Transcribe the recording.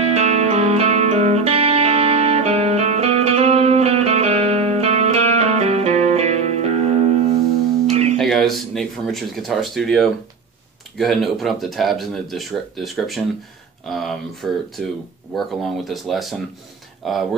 Hey guys, Nate from Richard's Guitar Studio. Go ahead and open up the tabs in the description to work along with this lesson. We're